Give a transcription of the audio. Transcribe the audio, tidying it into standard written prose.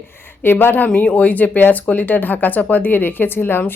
এবার আমি ওই যে পেঁয়াজ কলিটা ঢাকা চাপা দিয়ে রেখেছিলাম।